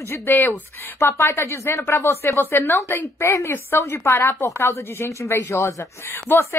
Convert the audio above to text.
De Deus. Papai tá dizendo para você, você não tem permissão de parar por causa de gente invejosa. Você